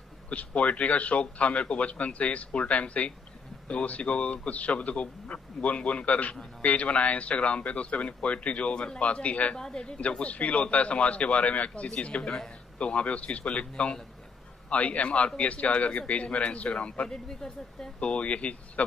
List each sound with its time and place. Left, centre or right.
0.3 s speech: left
9.6 s speech: left
10.0 s speech: left
17.1 s speech: centre